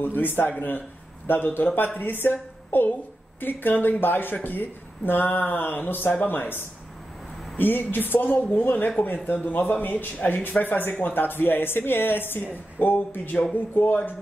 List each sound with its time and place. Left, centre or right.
0.0 s a woman's voice: left